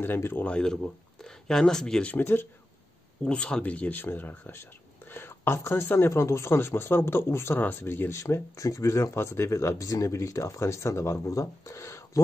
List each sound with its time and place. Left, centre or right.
0.0 s speech: left
0.5 s speech: centre
2.0 s speech: left
3.3 s speech: centre; by 8.2 s left
8.2 s speech: left